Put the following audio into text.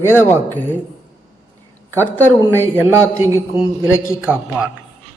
வேதவாக்கு: கர்த்தர் உன்னை எல்லா தீங்குக்கும் விலக்கி காப்பார்.